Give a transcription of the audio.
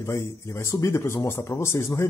Ele vai subir, depois eu vou mostrar para vocês no